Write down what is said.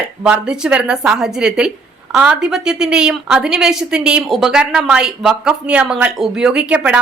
വർദ്ധിച്ചു വരുന്ന സാഹചര്യത്തിൽ ആധിപത്യത്തിന്റെയും അധിനിവേശത്തിന്റെയും ഉപകരണമായി വഖഫ് നിയമങ്ങൾ ഉപയോഗിക്കപ്പെടാൻ.